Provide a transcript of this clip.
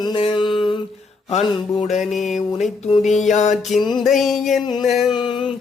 அன்புடனே உனை துதியா சிந்தை என்ன?